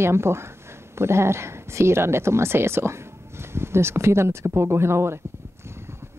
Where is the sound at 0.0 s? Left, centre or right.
Right.